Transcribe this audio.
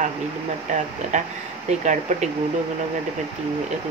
Ini mata ke dah. Tiga peti gunung kalau ada penting.